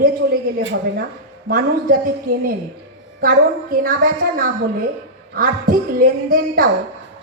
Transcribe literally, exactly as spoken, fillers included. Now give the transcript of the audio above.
চলে গেলে হবে না, মানুষ যাতে কেনেন, কারণ কেনা বেচা না হলে আর্থিক লেনদেনটাও।